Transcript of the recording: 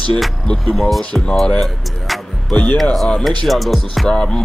Shit, look through my old shit and all that. But yeah, make sure y'all go subscribe. I'm